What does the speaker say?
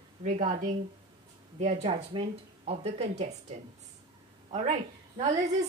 regarding their judgment of the contestants. Alright, now let's just